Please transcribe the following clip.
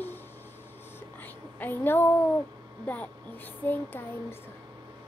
I know that you think I'm.